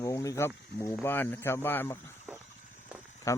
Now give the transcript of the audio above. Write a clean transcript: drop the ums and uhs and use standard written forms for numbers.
วงนี้ครับ หมู่บ้านชาวบ้านมาทำ